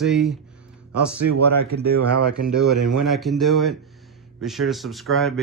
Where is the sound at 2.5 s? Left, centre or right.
Centre.